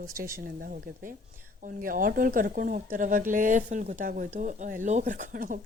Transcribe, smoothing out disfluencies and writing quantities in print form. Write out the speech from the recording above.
ಸ್ಟೇಷನಿಂದ ಹೋಗಿದ್ವಿ. ಅವನಿಗೆ ಆಟೋಲಿ ಕರ್ಕೊಂಡು ಹೋಗ್ತಿರೋವಾಗಲೇ ಫುಲ್ ಗೊತ್ತಾಗೋಯ್ತು, ಎಲ್ಲೋ ಕರ್ಕೊಂಡು.